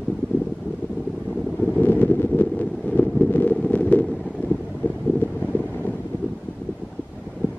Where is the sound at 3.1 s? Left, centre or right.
Left.